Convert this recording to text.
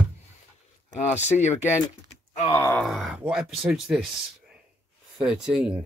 See you again. What episode's this? 13.